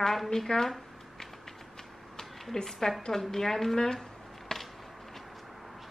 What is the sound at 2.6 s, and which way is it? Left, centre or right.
A woman's voice, centre.